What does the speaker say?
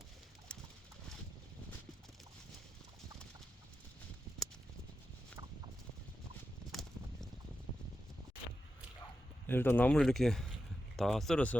일단 나무를 이렇게 다 썰어서.